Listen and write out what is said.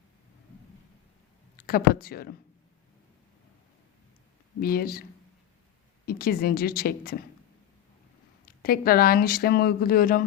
Kapatıyorum. 1 2 zincir çektim. Tekrar aynı işlemi uyguluyorum.